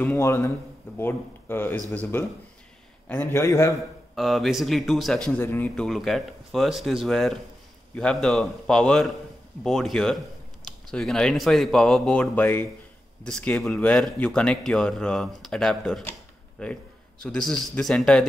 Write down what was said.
Remove all of them, the board is visible. And then here you have basically two sections that you need to look at. First is where you have the power board here. So you can identify the power board by this cable where you connect your adapter, right? So this entire